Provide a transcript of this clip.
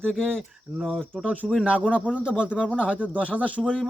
থেকে টোটাল সুপারি না গোনা পর্যন্ত বলতে পারবো না, হয়তো 10,000 সুপারি।